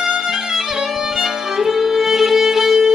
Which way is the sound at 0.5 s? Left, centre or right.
Centre.